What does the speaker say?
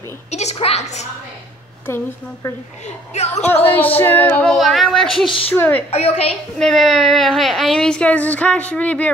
It just cracked. Dang, he's not pretty. Oh, I actually swear it. Are you okay? Wait. Anyways, guys, this kind of should really be a